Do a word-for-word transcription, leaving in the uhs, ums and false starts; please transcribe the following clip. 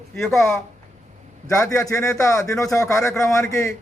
ఈ యొక్క జాతీయ చేనేత దినోత్సవ కార్యక్రమానికి.